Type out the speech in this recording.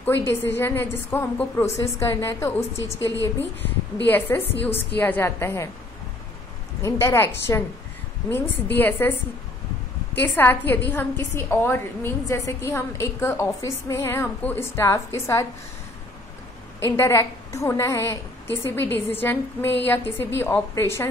कोई डिसीजन है जिसको हमको प्रोसेस करना है, तो उस चीज़ के लिए भी डीएसएस यूज़ किया जाता है। Interaction means DSS के साथ यदि हम किसी और, मीन्स जैसे कि हम एक ऑफिस में हैं, हमको स्टाफ के साथ इंटरेक्ट होना है किसी भी डिसीजन में या किसी भी ऑपरेशन।